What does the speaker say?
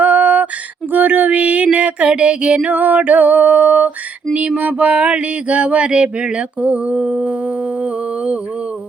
ಗುರುವಿನ ಕಡೆಗೆ ನೋಡೋ, ನಿಮ್ಮ ಬಾಳಿಗವರೇ ಬೆಳಕು.